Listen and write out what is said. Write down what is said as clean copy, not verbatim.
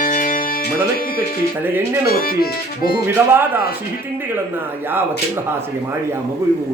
ಮಡಲಕ್ಕಿ ಕಟ್ಟಿ ತಲೆಗೆಣ್ಣೆಯನ್ನು ಒತ್ತಿ ಬಹು ವಿಧವಾದ ಸಿಹಿ ತಿಂಡಿಗಳನ್ನು ಯಾವ ಚಂದ್ರಹಾಸಿಗೆ ಮಾಡಿ ಆ ಮಗುವಿಗೂ.